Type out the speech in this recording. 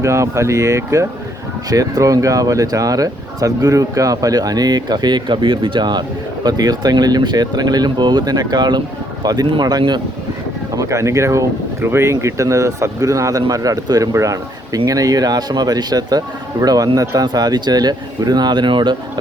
ഫല ഏക്ക് ക്ഷേത്രോങ്കാ ഫല ചാറ് സദ്ഗുരു കാ ഫല അനേക് കഹേ കബീർ വിചാർ. അപ്പോൾ തീർത്ഥങ്ങളിലും ക്ഷേത്രങ്ങളിലും പോകുന്നതിനേക്കാളും പതിന്മടങ്ങ് നമുക്ക് അനുഗ്രഹവും കൃപയും കിട്ടുന്നത് സദ്ഗുരുനാഥന്മാരുടെ അടുത്ത് വരുമ്പോഴാണ്. ഇങ്ങനെ ഈ ഒരു ആശ്രമ പരിസരത്ത് ഇവിടെ വന്നെത്താൻ സാധിച്ചതിൽ ഗുരുനാഥനോട്